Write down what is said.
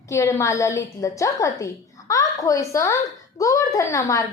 કેળમાં લલિત લચક હતી. આખોય સંઘ ગોવર્ધનના માર્ગે.